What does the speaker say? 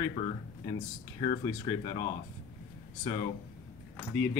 Scraper and carefully scrape that off. So the